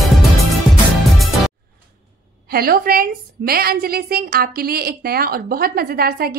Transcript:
Hello friends, मैं अंजलि सिंह आपके लिए एक नया और बहुत मज़ेदार सा।